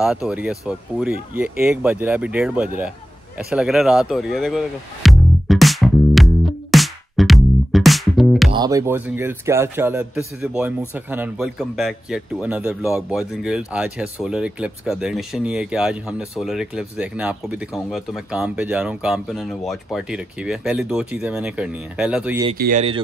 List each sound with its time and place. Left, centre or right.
0.0 s speech: centre
3.3 s music: centre
8.5 s a man's voice: centre
22.6 s speech: right